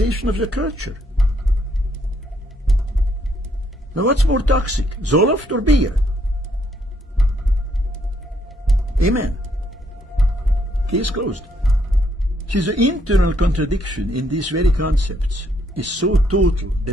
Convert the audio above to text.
Of the culture. Now what's more toxic, Zoloft or beer? Amen. Case closed. See, the internal contradiction in these very concepts is so total that